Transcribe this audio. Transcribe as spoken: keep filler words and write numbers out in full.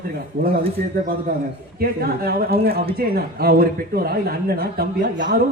உலக அதிசயத்தை பார்த்துட்டாங்க. கேட்டா அவ- அவங்க விஜய் என்ன ஒரு பெற்றோரா இல்ல அண்ணனா தம்பியா யாரோ.